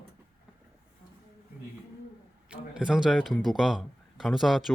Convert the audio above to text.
대상자의 둔부가 간호사 쪽.